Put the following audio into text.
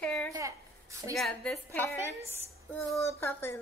Pair. We got this pair. Puffins? Little puffins.